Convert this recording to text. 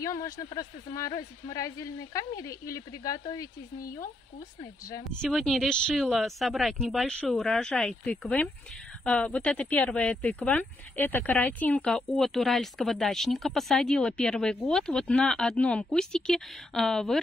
Ее можно просто заморозить в морозильной камере или приготовить из нее вкусный джем. Сегодня решила собрать небольшой урожай тыквы. Вот это первая тыква, это каротинка от уральского дачника. Посадила первый год, вот на одном кустике.